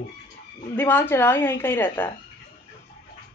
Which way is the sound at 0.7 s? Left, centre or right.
Centre.